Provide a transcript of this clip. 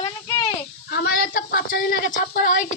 নাকি? আমার একটা 5-6 দিন আগে ছাপ করা হয়ে।